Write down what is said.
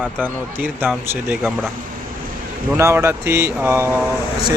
માતાનું તીર્થધામ છે દેગમડા. લુણાવાડાથી હશે.